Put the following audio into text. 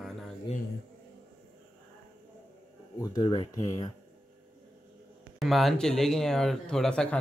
आ गए हैं, उधर बैठे हैं। मेहमान चले गए हैं और थोड़ा सा खाना।